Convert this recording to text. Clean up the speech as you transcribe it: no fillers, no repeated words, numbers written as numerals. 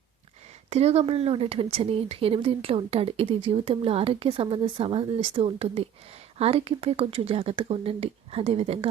తిరోగమనంలో ఉన్నటువంటి శని 8 ఇంట్లో ఉంటాడు. ఇది జీవితంలో ఆరోగ్య సంబంధ సవాళ్ళిస్తూ ఉంటుంది. ఆరోగ్యంపై కొంచెం జాగ్రత్తగా ఉండండి. అదేవిధంగా.